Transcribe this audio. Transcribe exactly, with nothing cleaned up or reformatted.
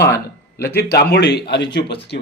लतीफ तांबोळी आदींची उपस्थिती.